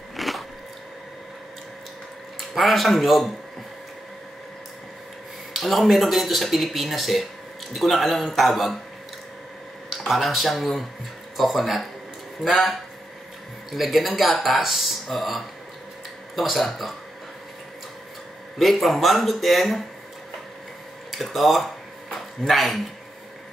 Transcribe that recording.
Parang siyang nyog. Ano kung meron ganito sa Pilipinas eh. Hindi ko lang alam ang tawag. Parang siyang yung coconut na nilagyan ng gatas. Oo. Ito masarap to. Rate from 1 to 10. Ito, 9.